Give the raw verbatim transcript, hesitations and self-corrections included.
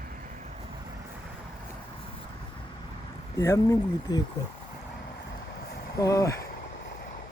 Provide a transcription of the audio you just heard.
대한민국이 또 있고, 아.